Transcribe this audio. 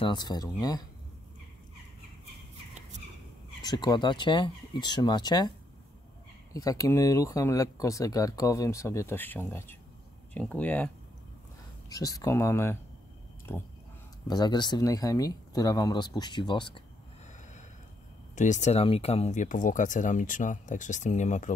Transferu, nie? Przykładacie i trzymacie i takim ruchem lekko zegarkowym sobie to ściągacie. Dziękuję. Wszystko mamy tu. Bez agresywnej chemii, która Wam rozpuści wosk. Tu jest ceramika, mówię, powłoka ceramiczna, także z tym nie ma problemu.